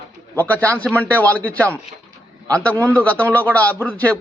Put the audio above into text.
ఒక్క ఛాన్స్ ఇమ్మంటే వాళ్ళకి ఇచ్చాం. అంతకుముందు గతంలో కూడా అభివృద్ధి.